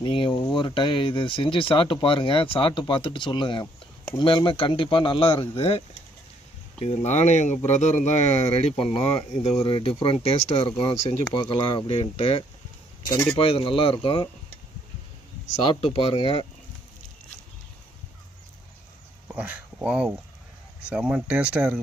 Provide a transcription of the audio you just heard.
நீங்கள் ஒவ்வொரு டைம் இதை செஞ்சு சாப்பிட்டு பாருங்கள். சாப்பிட்டு பார்த்துட்டு சொல்லுங்கள். உண்மையாலுமே கண்டிப்பாக நல்லா இருக்குது. இது நானும் எங்கள் பிரதரும் தான் ரெடி பண்ணோம். இது ஒரு டிஃப்ரெண்ட் டேஸ்ட்டாக இருக்கும், செஞ்சு பார்க்கலாம் அப்படின்ட்டு. கண்டிப்பாக இது நல்லாயிருக்கும், சாப்பிட்டு பாருங்கள். வாவ், செம்ம டேஸ்ட்டாக இருக்குது.